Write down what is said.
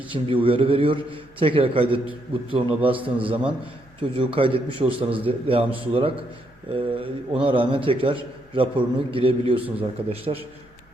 İçin bir uyarı veriyor. Tekrar kaydet butonuna bastığınız zaman çocuğu kaydetmiş olsanız devamsız olarak ona rağmen tekrar raporunu girebiliyorsunuz arkadaşlar.